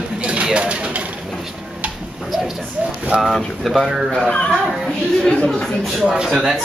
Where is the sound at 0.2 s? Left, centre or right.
Right.